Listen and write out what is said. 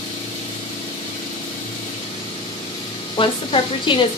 Once the prep routine is